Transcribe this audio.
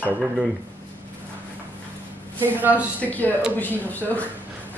Zou ik ook doen. Geef nou eens een stukje aubergine of zo.